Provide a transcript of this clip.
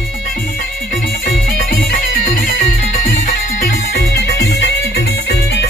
(no speech)